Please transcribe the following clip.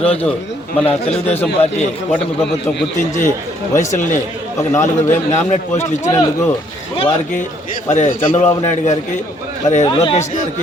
ఈరోజు మన తెలుగుదేశం పార్టీ కూటమి ప్రభుత్వం గుర్తించి వైశ్యుల్ని ఒక 4 నామినేట్ పోస్టులు ఇచ్చినందుకు వారికి, మరి చంద్రబాబు నాయుడు గారికి, మరి లోకేష్ గారికి.